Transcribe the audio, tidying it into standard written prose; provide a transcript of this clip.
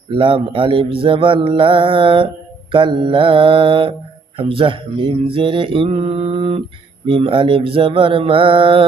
লাম আলিফ জবর লা, কাল্লা। হামজা মিম জের ইম, মিম আলিফ জবর মা।